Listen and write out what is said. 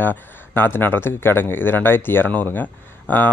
நாற்று நடுறதுக்கு கிடங்கு. இது 2200ங்க.